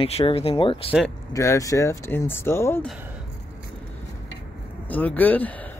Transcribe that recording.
Make sure everything works. Drive shaft installed. Look good.